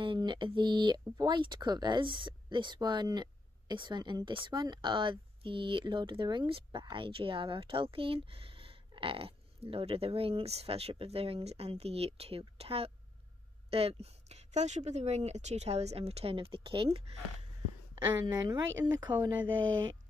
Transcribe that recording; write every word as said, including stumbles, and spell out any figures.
And the white covers, this one, this one and this one, are the Lord of the Rings by J R R Tolkien. Uh, Lord of the Rings, Fellowship of the Rings and the Two Towers, the Fellowship of the Ring, The Two Towers and Return of the King. And then right in the corner there